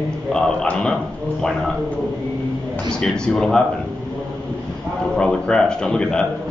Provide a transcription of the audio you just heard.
I don't know. Why not? I'm scared to see what'll happen. It'll probably crash. Don't look at that.